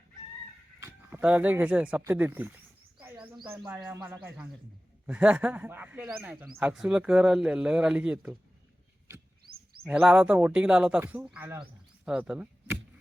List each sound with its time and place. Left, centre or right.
0.8 s speech: centre
3.0 s a sound: centre
3.7 s speech: centre
9.8 s speech: centre